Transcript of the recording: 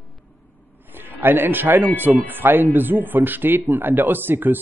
Eine Entscheidung zum freien Besuch von Städten an der Ostseeküste.